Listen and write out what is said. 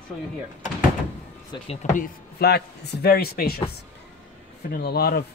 Show you here. So it can completely flat. It's very spacious. Fit in a lot of